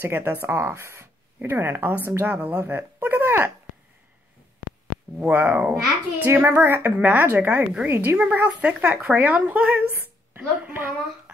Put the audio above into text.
To get this off. You're doing an awesome job. I love it. Look at that. Whoa. Magic. Do you remember magic? I agree. Do you remember how thick that crayon was? Look, Mama.